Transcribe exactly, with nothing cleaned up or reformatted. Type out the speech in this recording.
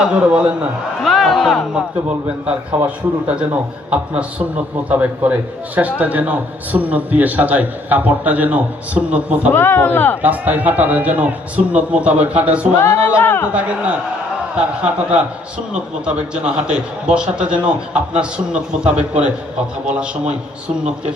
জোরে বলেন না। আপনার উম্মতকে বলবেন তার খাওয়ার শুরুটা যেন আপনার সুন্নত মোতাবেক করে, শেষটা যেন সুন্নত দিয়ে সাজায়, কাপড়টা যেন সুন্নত মোতাবেক পরে, রাস্তায় হাঁটাটা যেন সুন্নত মোতাবেক হাঁটে। সুবহানাল্লাহ বলতে থাকেন না। তার হাঁটাটা সুন্নত মোতাবেক যেন হাঁটে, বসাটা যেন আপনার সুন্নত মোতাবেক করে, কথা বলার সময় সুন্নতকে।